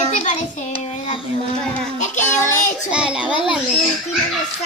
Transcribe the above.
Te parece, ¿verdad? Pero es que yo le he hecho para lavar la ropa.